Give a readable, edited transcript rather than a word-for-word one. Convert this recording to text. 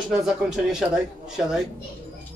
Na zakończenie siadaj, siadaj.